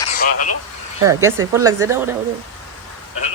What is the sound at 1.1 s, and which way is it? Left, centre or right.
A woman's voice, centre.